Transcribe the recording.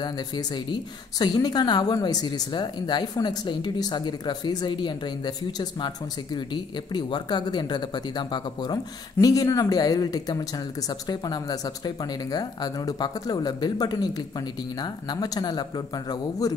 தான் இந்த face ID. So இன்றைக்கான அவன் வை சீரீஸில் இந்த ஐஃபோன் எக்ஸில் இன்ட்ரடியூஸ் ஆகியிருக்கிற ஃபேஸ் ஐடி என்ற இந்த future smart phone security எப்படி ஒர்க் ஆகுது என்றதை பற்றி தான் பார்க்க போகிறோம். நீங்கள் இன்னும் நம்முடைய ஐர்வில் டெக் தமிழ் சேனலுக்கு சப்ஸ்கிரைப் பண்ணாமல் இருந்தால் சப்ஸ்கிரைப் பண்ணிடுங்க. அதனோட பக்கத்தில் உள்ள பெல் பட்டனையும் கிளிக் பண்ணிட்டீங்கன்னா நம்ம சேனல் அப்லோட் பண்ணுற ஒவ்வொரு